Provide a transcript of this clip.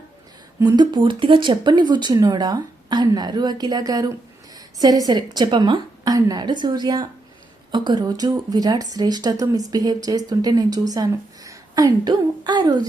ముందు పూర్తిగా చెప్పనివ్వు చిన్నోడా అన్నారు అఖిల గారు. సరే సరే చెప్పమ్మా అన్నాడు సూర్య. ఒకరోజు విరాట్ శ్రేష్టతో మిస్బిహేవ్ చేస్తుంటే నేను చూశాను అంటూ ఆ రోజు.